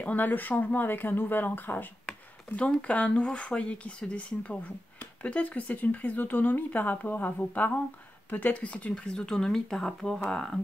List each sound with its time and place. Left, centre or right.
0.0 s speech: left
2.0 s speech: left
8.9 s speech: centre